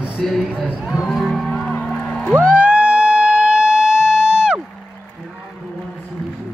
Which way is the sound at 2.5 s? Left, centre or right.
Right.